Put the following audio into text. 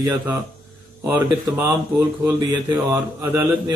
दिया था और तमाम पोल खोल दिए थे और अदालत ने।